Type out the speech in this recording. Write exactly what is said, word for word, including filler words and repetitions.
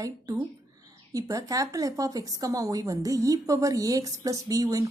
Type two. இப்போ capital F of x comma y வந்து e power ax plus பிஒய்னு.